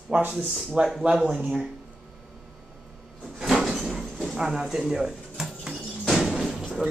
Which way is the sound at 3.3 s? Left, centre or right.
Centre.